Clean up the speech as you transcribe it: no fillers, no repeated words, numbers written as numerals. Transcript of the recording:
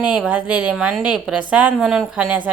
भाजलेले मांडे प्रसाद म्हणून खाण्यासाठी.